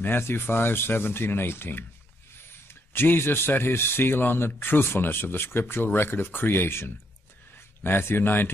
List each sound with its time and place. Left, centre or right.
0.0 s a man's voice: left